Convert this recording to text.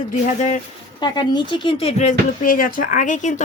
2000 টাকার নিচে কিন্তু এই ড্রেসগুলো পেয়ে যাচ্ছ। আগে কিন্তু।